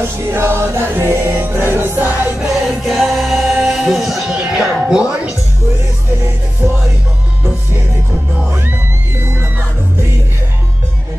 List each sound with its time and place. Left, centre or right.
0.0 s music: right
2.6 s music: centre
4.8 s speech: centre
6.6 s music: right
8.5 s music: right